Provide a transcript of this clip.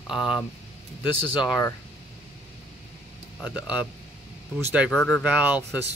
This is our boost diverter valve. This